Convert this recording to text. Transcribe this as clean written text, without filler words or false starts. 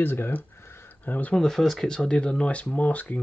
Years ago. It was one of the first kits I did a nice masking